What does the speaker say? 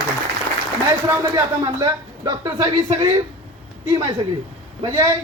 महेशरावनं बी आता म्हणलं, डॉक्टर साहेब, ही सगळी टीम आहे सगळी म्हणजे.